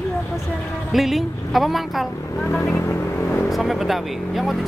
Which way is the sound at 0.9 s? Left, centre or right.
Centre.